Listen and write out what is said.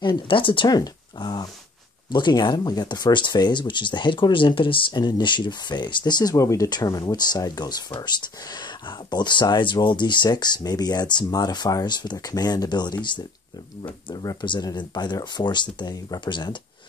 And that's a turn. Looking at them, we got the first phase, which is the headquarters impetus and initiative phase. This is where we determine which side goes first. Both sides roll d6, maybe add some modifiers for their command abilities that they're represented by their force that they represent.